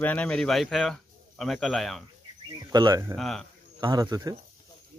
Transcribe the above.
बहन है, मेरी वाइफ है और मैं कल आया हूँ। कल आए हैं? हाँ। कहाँ रहते थे?